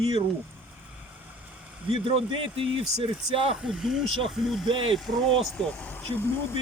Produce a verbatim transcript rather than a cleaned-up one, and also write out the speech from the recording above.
Віру. Відродити її в серцях, у душах людей просто, щоб люди.